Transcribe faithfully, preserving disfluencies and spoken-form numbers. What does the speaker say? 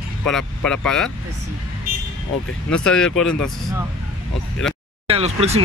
Para, para pagar? Pues sí. Ok, no está de acuerdo entonces. No. Ok, gracias. En los próximos.